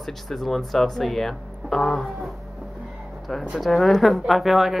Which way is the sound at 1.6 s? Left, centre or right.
Centre.